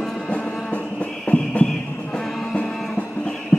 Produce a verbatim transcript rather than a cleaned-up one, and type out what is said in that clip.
(no speech)